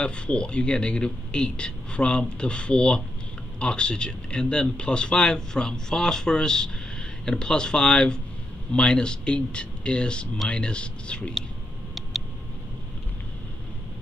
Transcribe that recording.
4, you get negative 8 from the 4 oxygen, and then plus 5 from phosphorus, and plus 5 minus 8 is minus 3.